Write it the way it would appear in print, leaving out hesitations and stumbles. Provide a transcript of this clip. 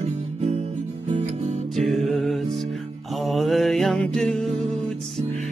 Dudes, all the young dudes.